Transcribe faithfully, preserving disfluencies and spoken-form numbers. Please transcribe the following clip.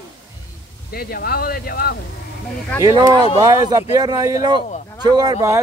Desde abajo, desde abajo. Hilo, baja esa pierna, Hilo. Sugar, baja.